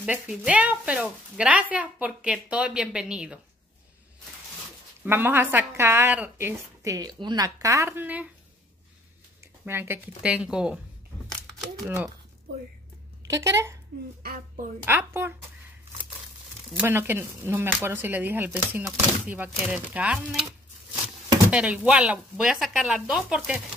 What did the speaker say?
De fideos, pero gracias porque todo es bienvenido. Vamos a sacar una carne. Miren que aquí tengo lo... ¿Qué querés? Apple. Apple. Bueno, que no me acuerdo si le dije al vecino que iba a querer carne. Pero igual voy a sacar las dos porque